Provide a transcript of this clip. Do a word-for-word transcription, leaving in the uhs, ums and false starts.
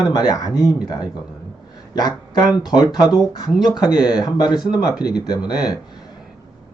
말이 아닙니다. 이거는 약간 덜 타도 강력하게 한 발을 쓰는 마필이기 때문에.